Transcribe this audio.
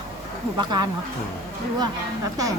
หมูปราการเหรอ อืม ไม่รู้อะแล้วแต่